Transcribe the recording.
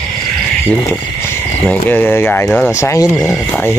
Dính chuột. Này cái gài nữa là sáng dính nữa, tại.